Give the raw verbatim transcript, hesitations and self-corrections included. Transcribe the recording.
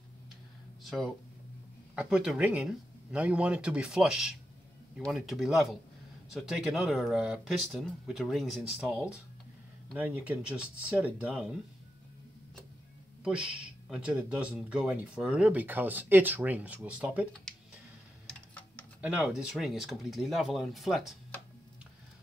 So I put the ring in. Now you want it to be flush. You want it to be level. So take another uh, piston with the rings installed. Now you can just set it down. Push until it doesn't go any further, because its rings will stop it. And now this ring is completely level and flat.